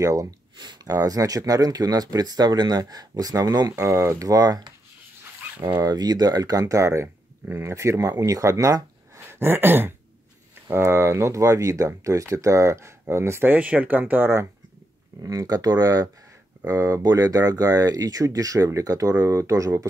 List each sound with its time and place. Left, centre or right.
0.0 s speech: right
3.7 s speech: right
5.8 s speech: right
7.7 s speech: right
13.5 s speech: right
15.2 s speech: right